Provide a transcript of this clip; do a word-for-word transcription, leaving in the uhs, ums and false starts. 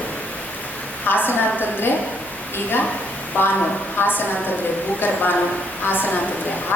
ಹಾಸನ ಅಂತಂದರೆ ಈಗ ಬಾನು, ಹಾಸನ ಅಂತಂದರೆ ಭೂಗರ್ಭಾನು, ಹಾಸನ ಅಂತಂದರೆ.